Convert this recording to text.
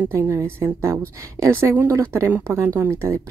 Centavos. El segundo lo estaremos pagando a mitad de precio.